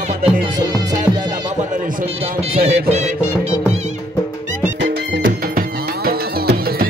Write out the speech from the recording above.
Mohammad Ali Sahibzada Mohammad Ali Sultan Sahib.